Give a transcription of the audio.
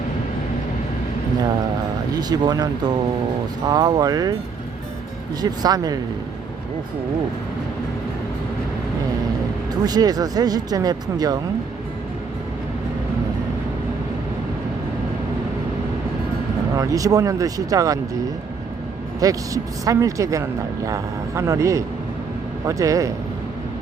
야, 25년도 4월 23일 오후 2시에서 3시쯤의 풍경. 오늘 25년도 시작한 지 113일째 되는 날. 야, 하늘이 어제